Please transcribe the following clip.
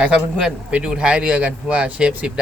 ไปครับเพื่อนๆ ไปดูท้ายเรือกันว่าเชฟ10